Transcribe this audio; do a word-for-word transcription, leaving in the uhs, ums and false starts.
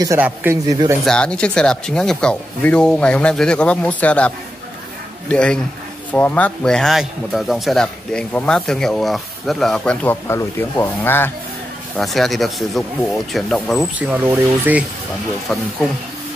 Xe đạp kênh review đánh giá những chiếc xe đạp chính hãng nhập khẩu. Video ngày hôm nay giới thiệu các bác mẫu xe đạp địa hình Format mười hai, một dòng xe đạp địa hình Format thương hiệu rất là quen thuộc và nổi tiếng của Nga. Và xe thì được sử dụng bộ chuyển động và lúp Shimano đê o giê, toàn bộ phần khung.